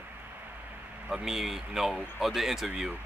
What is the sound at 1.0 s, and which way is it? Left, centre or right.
Speech, centre.